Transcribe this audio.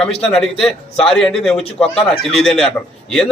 Commissioner అడిగితే sorry అండి, నేను వచ్చి కొత్త, నాకు తెలియదండి అంటారు.